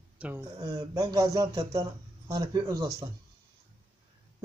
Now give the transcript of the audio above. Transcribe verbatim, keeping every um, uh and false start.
Tamam. Ee, Ben Gaziantep'ten Hanifi Özaslan.